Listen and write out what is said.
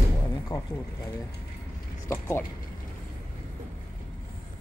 Och även kartor över Stockholm.